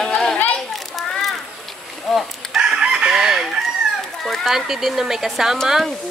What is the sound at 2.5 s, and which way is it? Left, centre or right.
Chicken, centre.